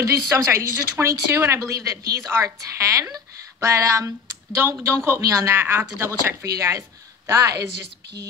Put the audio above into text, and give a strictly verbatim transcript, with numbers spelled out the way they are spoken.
These, I'm sorry, these are twenty-two, and I believe that these are ten. But um, don't, don't quote me on that. I'll have to double check for you guys. That is just beautiful.